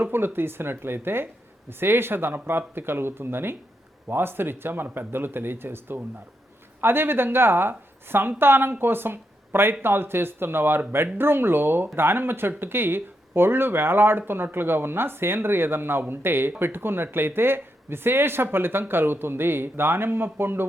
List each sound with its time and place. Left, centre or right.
0.0 s speech: right